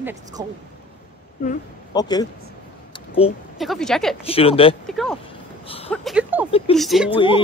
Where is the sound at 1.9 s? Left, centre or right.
Centre.